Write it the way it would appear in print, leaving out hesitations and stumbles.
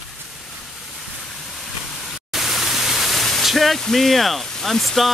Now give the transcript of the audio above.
Check me out. I'm